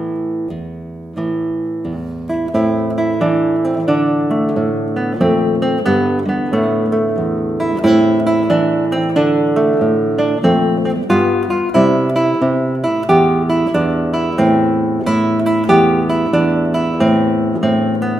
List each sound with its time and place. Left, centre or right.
2.5 s music: centre
5.2 s guitar: centre
6.5 s music: centre
13.1 s guitar: centre
14.4 s music: centre
17.2 s guitar: centre